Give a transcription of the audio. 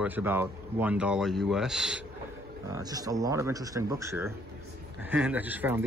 It's about $1 US. Just a lot of interesting books here. And I just found